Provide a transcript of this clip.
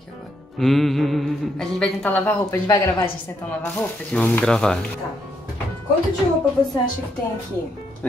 Agora. A gente vai tentar lavar roupa. A gente vai gravar a gente tentando lavar roupa, gente? Vamos gravar. Tá. Quanto de roupa você acha que tem aqui?